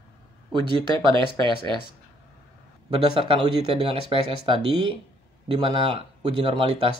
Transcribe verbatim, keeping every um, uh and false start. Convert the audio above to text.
Uji T pada S P S S. Berdasarkan uji T dengan S P S S tadi, di mana uji normalitas.